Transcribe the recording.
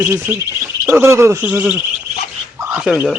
ধরো ধরো ধরো।